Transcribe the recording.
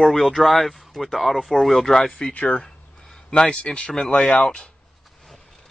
Four-wheel drive with the auto four-wheel drive feature. Nice instrument layout.